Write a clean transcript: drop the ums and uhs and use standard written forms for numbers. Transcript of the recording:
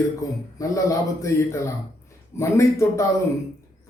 இருக்கும். நல்ல லாபத்தை ஈட்டலாம். மண்ணை தொட்டாலும்.